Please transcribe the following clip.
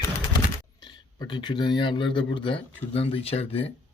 Bakın kürdanın yavruları da burada. Kürdan da içeride.